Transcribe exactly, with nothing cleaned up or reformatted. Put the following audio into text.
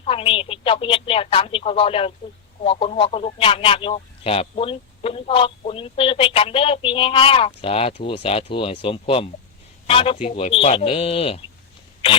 ครั้งนี้ที่เจ้าไปเฮ็ดแล้วตามที่ข่อยเว้าแล้วคือหัวคนหัวคนลุกยากยากอยู่ ครับ บุญบุญพอบุญซื้อใส่กันเด้อพี่ให้ห้า สาธุสาธุให้สมความ ที่อวยพรเด้อให้